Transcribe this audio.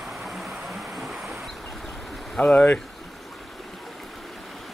Hello.